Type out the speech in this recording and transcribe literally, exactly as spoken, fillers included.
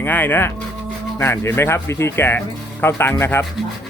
ง่ายนะ นั่นเห็นไหมครับ วิธีแกะข้าวตังนะครับ